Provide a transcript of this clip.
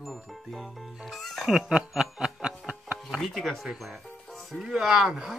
ロードです。見てください、これ。うわー、